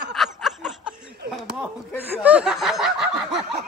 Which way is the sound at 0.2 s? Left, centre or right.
Centre.